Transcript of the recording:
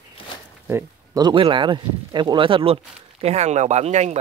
Đấy, nó rụng hết lá rồi. Em cũng nói thật luôn, cái hàng nào bán nhanh.